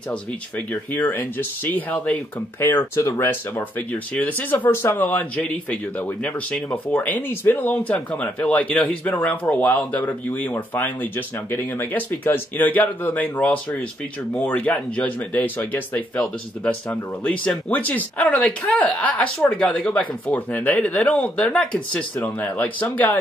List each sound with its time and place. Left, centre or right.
0.1 s speech: left
2.6 s speech: left
3.2 s speech: left